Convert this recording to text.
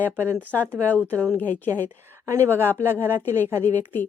पायापर्यंत 7 वेळा उतरवून घ्यायची आहेत. आणि बघा, आपल्या घरातील एखादी व्यक्ती.